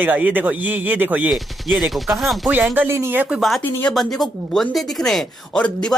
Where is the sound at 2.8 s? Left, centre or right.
Right.